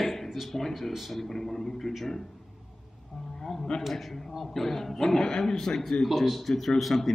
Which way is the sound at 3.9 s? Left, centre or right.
Centre.